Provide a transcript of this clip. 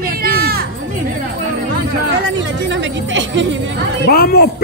Ni la china me quité. ¡Vamos!